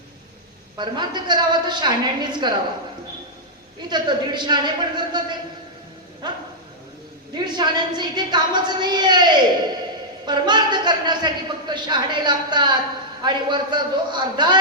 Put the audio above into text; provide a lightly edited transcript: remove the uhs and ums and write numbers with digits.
परमार्थ करावा तर शहाण्यांनीच करावा. इथं तर दीड शहाणे पण करतात ते. हा? दीड शहाण्यांचं इथे कामच नाहीये. परमार्थ करण्यासाठी फक्त शहाणे लागतात आणि वरचा जो अर्धा.